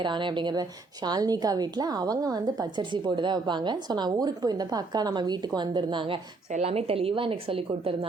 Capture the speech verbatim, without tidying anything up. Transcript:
ராணே அப்படிங்கிறத ஷாலினிகா வீட்டில் அவங்க வந்து பச்சரிசி போட்டு தான் வைப்பாங்க. ஸோ நான் ஊருக்கு போயிருந்தப்போ அக்கா நம்ம வீட்டுக்கு வந்திருந்தாங்க. ஸோ எல்லாமே தெளிவாக எனக்கு சொல்லி கொடுத்துருந்தாங்க.